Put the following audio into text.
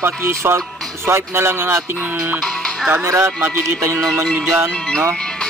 Paki-swipe na lang ang ating camera at makikita nyo naman nyo dyan, no?